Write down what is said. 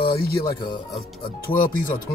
You get like a 12 piece or